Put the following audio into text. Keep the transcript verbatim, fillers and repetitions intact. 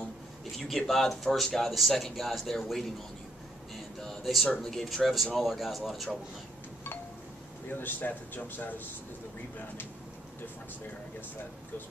If you get by the first guy, the second guy's there waiting on you. And uh, they certainly gave Travis and all our guys a lot of trouble tonight. The other stat that jumps out is, is the rebounding difference there. I guess that goes